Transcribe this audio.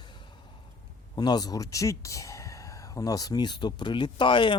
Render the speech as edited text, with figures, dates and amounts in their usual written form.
У нас гурчить, у нас місто прилітає.